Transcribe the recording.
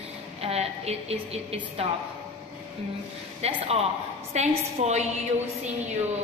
It stop. That's all. Thanks for using your.